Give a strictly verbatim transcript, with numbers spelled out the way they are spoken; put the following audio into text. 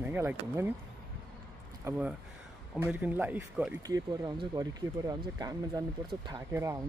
क्या, लाइक हुन्छ नि, अब अमेरिकन लाइफ घरि के परेर आउँछ, घरि के परेर आउँछ, काममा जानुपर्छ, थाकेर।